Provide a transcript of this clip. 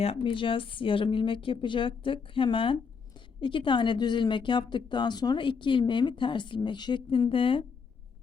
Yapmayacağız. Yarım ilmek yapacaktık. Hemen iki tane düz ilmek yaptıktan sonra iki ilmeğimi ters ilmek şeklinde.